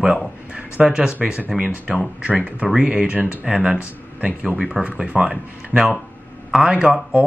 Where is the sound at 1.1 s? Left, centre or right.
Right.